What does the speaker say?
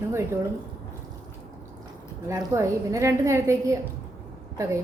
കഴിച്ചോളും, എല്ലാവർക്കും ആയി. പിന്നെ 2 നേരത്തേക്ക് തികയും.